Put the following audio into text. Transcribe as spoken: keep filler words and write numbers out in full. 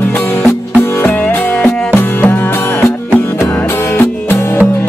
Friends dari Itali.